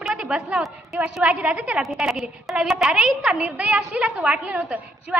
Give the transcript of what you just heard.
बसला होता. तेव्हा शिवाजीराजे त्याला भेटायला गेले. त्याला विचारले, अरे, इतका निर्दयी असशील असं वाटलं नव्हतं. शिवाजी.